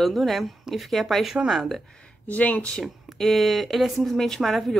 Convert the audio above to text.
Né? E fiquei apaixonada. Gente, ele é simplesmente maravilhoso.